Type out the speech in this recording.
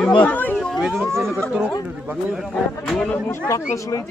Maar jy weet wat eintlik 'n trok nou die bakkie. Jonas moes kak gesluit.